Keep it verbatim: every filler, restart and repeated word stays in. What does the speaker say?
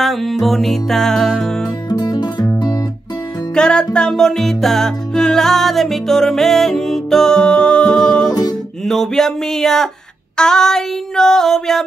Tan bonita, cara tan bonita, la de mi tormento. Novia mía, ay, novia.